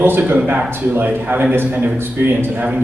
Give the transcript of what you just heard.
Also going back to like having this kind of experience and having